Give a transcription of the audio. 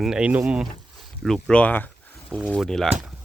ไอ้หนุ่ม รูปหล่อโอ้นี่ล่ะ